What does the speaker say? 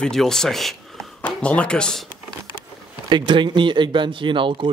Video's zeg. Mannekes. Ik drink niet, ik ben geen alcohol.